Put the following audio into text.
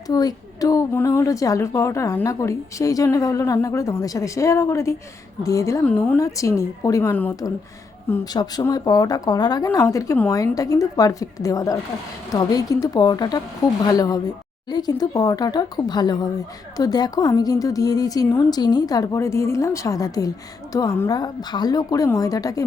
তো একটু মনে হলো যে আলুর পরোটা রান্না করি, সেই জন্য ভাবলাম রান্না করে তোমাদের সাথে শেয়ারও করে দিই। দিয়ে দিলাম নুন আর চিনি পরিমাণ মতন। সবসময় পরোটা করার আগে না আমাদেরকে ময়ানটা কিন্তু পারফেক্ট দেওয়া দরকার, তবেই কিন্তু পরোটাটা খুব ভালো হবে, কিন্তু পরোটাটা খুব ভালো হবে। তো দেখো আমি কিন্তু দিয়ে দিয়েছি নুন চিনি, তারপরে দিয়ে দিলাম সাদা তেল। তো আমরা ভালো করে ময়দাটাকে।